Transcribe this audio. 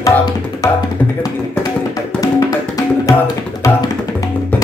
धा.